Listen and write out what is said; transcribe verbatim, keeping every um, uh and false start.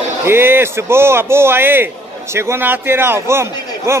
Isso, boa, boa aí. Chegou na lateral, vamos, vamos.